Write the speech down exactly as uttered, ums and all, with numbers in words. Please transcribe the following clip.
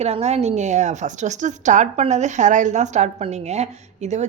நீங்கள் first first start பண்ணது hair oil தான் ஸ்டார்ட் பண்ணீங்க. இதை.